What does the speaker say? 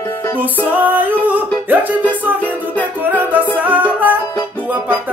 No sonho, eu te vi sorrindo, decorando a sala do apartamento.